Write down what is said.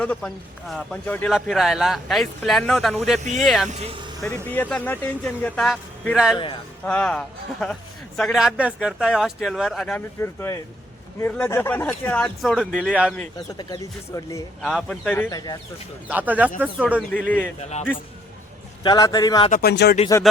होतो पंचवटीला फिरायला. काहीच प्लॅन नव्हता आणि उद्या पीए आमची, तरी पीएचा न टेन्शन घेता फिरायला. हा, सगळे अभ्यास करताय हॉस्टेलवर आणि आम्ही फिरतोय. निर्लज्जपणाची आज सोडून दिली आम्ही. तसं तर कधीची सोडली. हा, पण तरी आता जास्तच सोडून दिली. चला तरी मग आता पंचवटीचं.